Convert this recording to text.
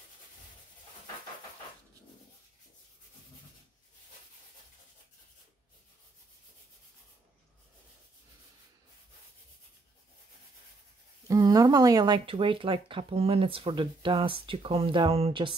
Normally I like to wait like a couple minutes for the dust to come down, just